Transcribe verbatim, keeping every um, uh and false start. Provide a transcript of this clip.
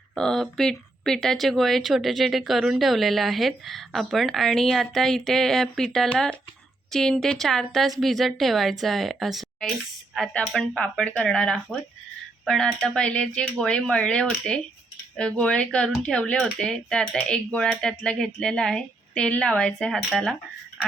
पीठ पिठाचे गोळे छोटे छोटे करून ठेवलेले आहेत आपण. आणि आता इथे या पिठाला तीन ते चार तास भिजत ठेवायचं आहे असं. गाईस, आता आपण पापड करणार आहोत. पण आता पहिले जे गोळे मळले होते, गोळे करून ठेवले होते, ते आता एक गोळा त्यातला घेतलेला आहे. तेल लावायचं आहे हाताला.